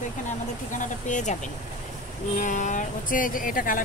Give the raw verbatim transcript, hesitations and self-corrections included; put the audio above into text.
এখানে আমাদের ঠিকানাটা পেয়ে যাবেন। আর হচ্ছে যে এটা কালার।